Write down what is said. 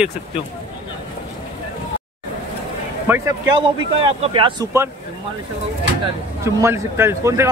देख सकते हो। भाई साहब क्या भाव बिका है आपका प्याज सुपर? 4441। कौन से?